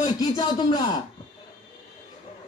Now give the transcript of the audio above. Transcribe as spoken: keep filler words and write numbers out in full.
কি চাও তোমরা?